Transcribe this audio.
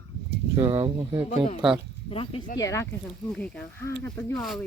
જો આવો છે કંઈક ફાલ. રાકેશ કે રાકેશ હું કઈ હા તો જો આવે.